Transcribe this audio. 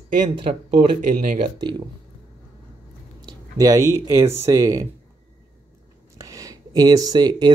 Entra por el negativo. De ahí ese